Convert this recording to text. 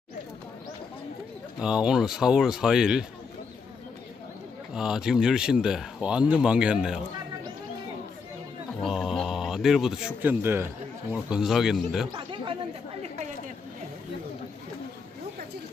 아, 오늘 4월 4일, 지금 10시인데 완전 만개했네요. 와, 내일부터 축제인데 정말 근사하겠는데요.